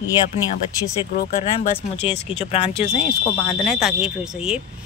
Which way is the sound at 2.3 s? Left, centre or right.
Left.